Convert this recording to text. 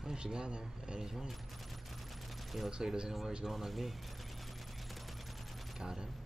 There's a guy there, and he's running. He looks like he doesn't know where he's going like me. Got him.